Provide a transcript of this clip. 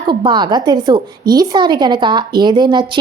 నాకు బాగా తెలుసు. ఈసారి గనక ఏదైనా.